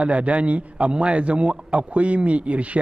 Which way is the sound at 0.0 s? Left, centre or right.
Right.